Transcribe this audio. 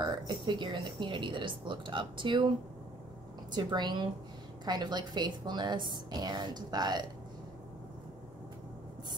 A figure in the community that is looked up to bring kind of like faithfulness and that.